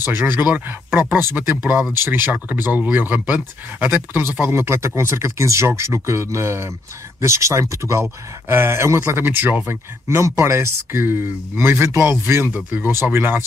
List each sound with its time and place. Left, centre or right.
0.0 s speech: right